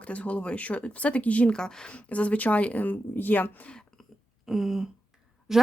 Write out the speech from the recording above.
З голови, що все-таки жінка зазвичай є.